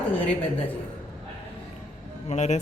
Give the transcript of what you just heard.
കയറിയപ്പോൾ എന്താ ചെയ്തത്? വളരെ.